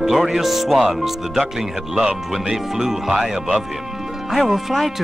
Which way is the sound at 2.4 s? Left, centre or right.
Centre.